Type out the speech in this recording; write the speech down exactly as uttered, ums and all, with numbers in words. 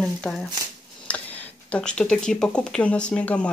Минтая. Так что такие покупки у нас в Мегамаркете.